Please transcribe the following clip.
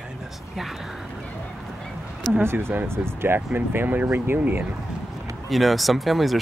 Behind us. Yeah. You see the sign that says Jackman Family Reunion. You know, some families are